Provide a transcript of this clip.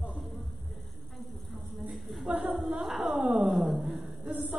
Thank you, Councilman. Well, hello. This is so